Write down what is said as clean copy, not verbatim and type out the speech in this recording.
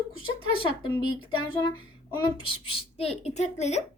Kuşa taş attım bir iki tane, sonra onu piş piş diye itekledim.